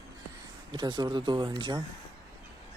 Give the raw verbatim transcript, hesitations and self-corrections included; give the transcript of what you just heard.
Biraz orada dolanacağım.